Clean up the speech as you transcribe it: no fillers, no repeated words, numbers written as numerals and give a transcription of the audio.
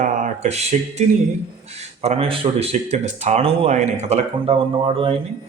ఆ యొక్క శక్తిని, పరమేశ్వరుడి శక్తి అంటే స్థాణువు ఆయనే, కదలకుండా ఉన్నవాడు ఆయనే.